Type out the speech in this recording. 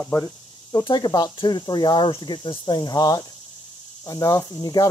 But it'll take about 2 to 3 hours to get this thing hot enough, and you got